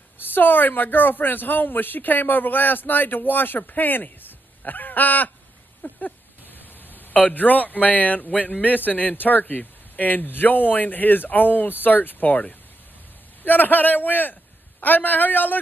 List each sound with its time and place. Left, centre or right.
0.3 s speech: left
6.9 s a sound: left
7.2 s speech: left